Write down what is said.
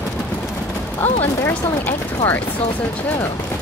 Oh, and they're selling egg tarts also too.